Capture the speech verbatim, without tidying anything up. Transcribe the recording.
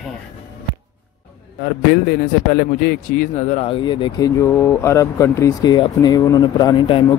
हैं। यार बिल देने से पहले मुझे एक चीज़ नज़र आ गई है, देखें जो अरब कंट्रीज़ के अपने उन्होंने पुराने टाइमों।